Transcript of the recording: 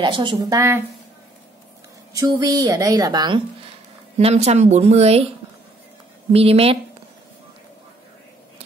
Đã cho chúng ta chu vi ở đây là bằng 540 mm.